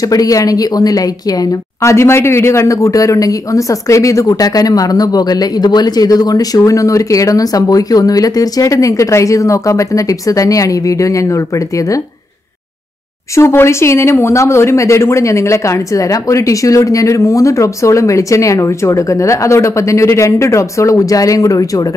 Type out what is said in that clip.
ഇഷ്ടപ്പെടുകയാണെങ്കിൽ ഒന്ന് ലൈക്ക് ചെയ്യാനും ആദ്യമായിട്ട് വീഡിയോ കാണുന്ന കൂട്ടുകാരുണ്ടെങ്കിൽ ഒന്ന് സബ്സ്ക്രൈബ് ചെയ്ത് കൂട്ടാക്കാനും മറന്നു പോകല്ലേ. ഇതുപോലെ ചെയ്തതുകൊണ്ട് ഷൂവിനൊന്നും ഒരു കേടൊന്നും സംഭവിക്കുകയൊന്നുമില്ല. തീർച്ചയായിട്ടും നിങ്ങൾക്ക് ട്രൈ ചെയ്ത് നോക്കാൻ പറ്റുന്ന ടിപ്സ് തന്നെയാണ് ഈ വീഡിയോ ഞാൻ ഉൾപ്പെടുത്തിയത്. ഷൂ പോളിഷ് ചെയ്യുന്നതിന് മൂന്നാമത് ഒരു മെത്തേഡും കൂടെ ഞാൻ നിങ്ങളെ കാണിച്ചു തരാം. ഒരു ടിഷ്യൂലോട്ട് ഞാനൊരു 3 ഡ്രോപ്സോളം വെളിച്ചെണ്ണയാണ് ഒഴിച്ചു കൊടുക്കുന്നത്. അതോടൊപ്പം തന്നെ ഒരു 2 ഡ്രോപ്സോളം ഉജാലയും കൂടെ ഒഴിച്ചു കൊടുക്കണം.